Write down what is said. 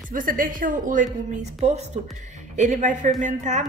Se você deixa o legume exposto, ele vai fermentar.